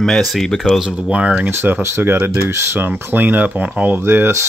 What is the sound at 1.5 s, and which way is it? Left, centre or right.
Speech, right.